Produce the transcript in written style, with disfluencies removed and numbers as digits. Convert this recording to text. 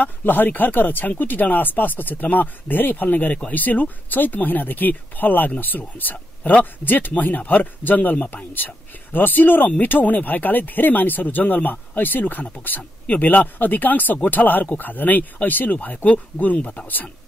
लहरी खर्क र छ्याङकुटी डाँडा आसपासको क्षेत्रमा धेरै फल्ने गरेको ऐसेलु चैत महिनादेखि फल लाग्न सुरु हुन्छ र जेठ महिनाभर जंगलमा पाइन्छ। रसिलो र मिठो हुने भएकाले धेरै मानिसहरू जंगलमा ऐसेलु खान पुग्छन्। यो बेला अधिकांश गोठालाहरूको खाजा नै ऐसेलु भएको गुरुङ बताउँछन्।